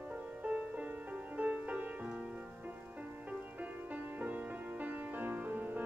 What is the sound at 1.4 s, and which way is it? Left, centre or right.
Music, centre.